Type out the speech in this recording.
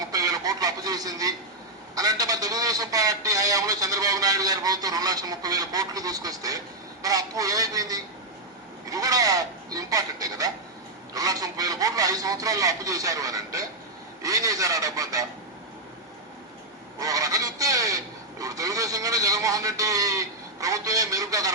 30,000 కోట్లు అప్పు చేసింది అని అంటే, మరి తెలుగుదేశం పార్టీ హయాంలో చంద్రబాబు నాయుడు గారి ప్రభుత్వం 2,30,000 కోట్లు తీసుకొస్తే మరి అప్పు ఏమైపోయింది? ఇది కూడా ఇంపార్టెంటే కదా. 2,30,000 కోట్లు 5 సంవత్సరాల్లో అప్పు చేశారు అని అంటే ఏం చేశారు ఆ డబ్బంతా? ఒక రకం చూస్తే ఇప్పుడు తెలుగుదేశం కంటే జగన్మోహన్ రెడ్డి ప్రభుత్వమే మెరుగ్గా.